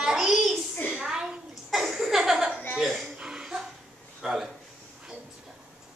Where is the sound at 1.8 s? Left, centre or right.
Centre.